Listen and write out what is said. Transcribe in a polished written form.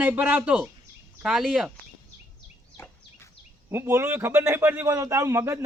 નહીં ભરાવતો ખાલી હે. હું બોલું એ ખબર નહીં પડતી કોઈ તો તારું મગજ.